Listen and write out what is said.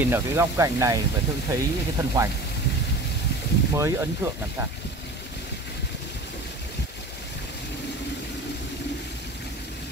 Nhìn ở cái góc cạnh này và tôi thấy cái thân hoành mới ấn tượng làm sao.